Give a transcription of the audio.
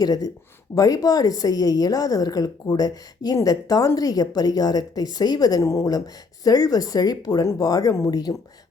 வழிபாடு செய்ய இயலாதவர்கள் கூட இந்த தாந்திரிக பரிகாரத்தை செய்வதன் மூலம் செல்வ செழிப்புடன் வாழ முடியும்.